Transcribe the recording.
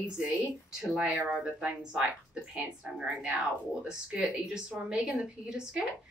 Easy to layer over things like the pants that I'm wearing now or the skirt that you just saw in Megan, the Piuta skirt.